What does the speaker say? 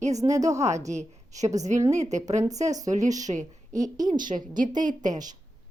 Із Недогадії, щоб звільнити принцесу Ліши і інших дітей теж.